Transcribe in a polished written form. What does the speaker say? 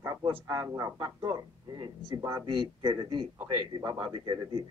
Tapos ang backdoor, si Bobby Kennedy. Okay. Di ba, Bobby Kennedy?